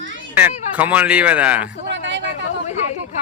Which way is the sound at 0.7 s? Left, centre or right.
Centre.